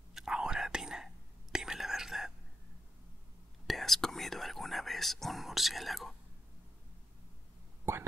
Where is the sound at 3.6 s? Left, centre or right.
Centre.